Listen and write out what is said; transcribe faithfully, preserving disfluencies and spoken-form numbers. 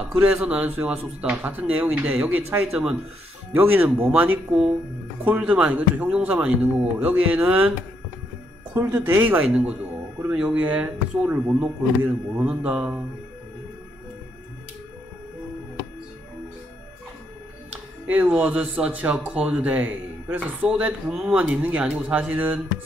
그래서 나는 수영할 수 없었다. 같은 내용인데 여기에 차이점은 여기는 뭐만 있고 cold만, 그렇죠. 형용사만 있는 거고 여기에는 cold day가 있는 거죠. 그러면 여기에 so를 못 놓고 여기는 뭐 놓는다? It was such a cold day. 그래서 so that 구문만 있는 게 아니고 사실은.